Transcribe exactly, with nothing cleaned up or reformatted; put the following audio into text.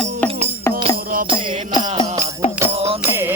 দুঃখ রবে না ভুবনে।